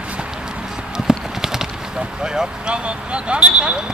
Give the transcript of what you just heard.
Yap da yap. Bravo. Bravo. Devam et lan.